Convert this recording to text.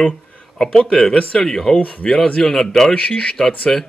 A poté veselý houf vyrazil na další štace.